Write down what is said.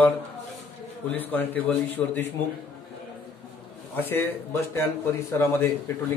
Police constable ईश्वर देशमुख असे bus stand परिसरामध्ये patrolling.